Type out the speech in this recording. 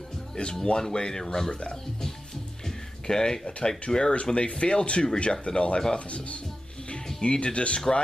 is one way to remember that. Okay, a type 2 error is when they fail to reject the null hypothesis. You need to describe